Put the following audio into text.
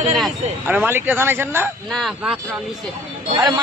আর মালিককে জানাইছেন না? না, মাত্র নিচে। আরে।